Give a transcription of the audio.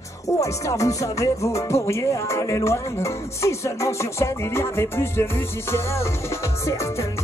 White Star, vous savez, vous pourriez aller loin si seulement sur scène il y avait plus de musiciens. Certains.